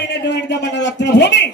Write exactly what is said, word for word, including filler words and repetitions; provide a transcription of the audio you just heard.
అయినటువంటిది మన రత్న భూమి.